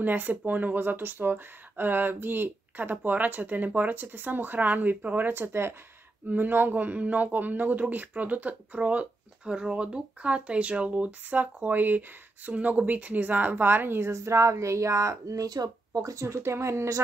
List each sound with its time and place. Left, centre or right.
0.0 s speech: right
6.2 s a woman's voice: right